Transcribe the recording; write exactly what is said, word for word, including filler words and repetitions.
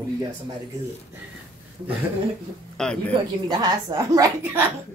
You got somebody good. All right, you gonna give me the high side, right?